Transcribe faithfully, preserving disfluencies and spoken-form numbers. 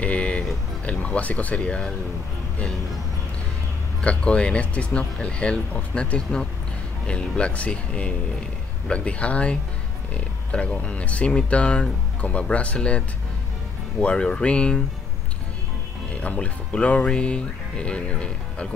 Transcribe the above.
Eh, el más básico sería el, el casco de Neitiznot, el Helm of Neitiznot, el Black Sea, eh, Black D High, eh, Dragon Scimitar, Combat Bracelet, Warrior Ring, eh, Amulet of Glory, eh, algún